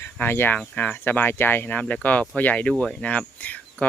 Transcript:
อย่างสบายใจนะครับ แล้วก็พ่อใหญ่ด้วยนะครับ ก็